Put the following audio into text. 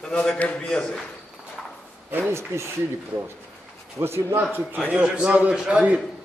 Это надо комбезы. Они спешили просто. 18 часов Они уже все надо убежали? открыть.